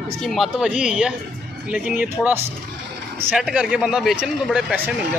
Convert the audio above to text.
इसकी मत वजी ही है, लेकिन ये थोड़ा सेट करके बंदा बेचे ना तो बड़े पैसे मिल जाते।